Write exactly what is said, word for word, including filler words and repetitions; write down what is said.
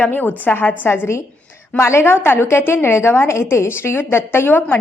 उत्साहात साजरी. मालेगाव तालुक्यातील निळगव्हाण येथे श्रीयुत दत्तयुवक.